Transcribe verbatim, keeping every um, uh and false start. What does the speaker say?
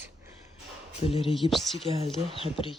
Böyle rigipsçi geldi. Hep.